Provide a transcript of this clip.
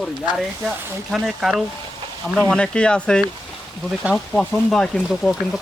আর এইটা এইখানে কারো আমরা অনেকেই আছে, যদি কারো পছন্দ হয় কিন্তু ও কিন্তু।